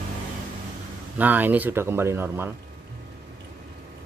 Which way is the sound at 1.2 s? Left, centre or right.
Centre.